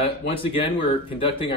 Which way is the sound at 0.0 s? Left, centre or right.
Centre.